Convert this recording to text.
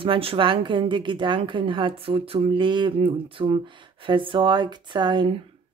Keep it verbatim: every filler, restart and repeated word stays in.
Man schwankende Gedanken hat so zum Leben und zum Versorgtsein.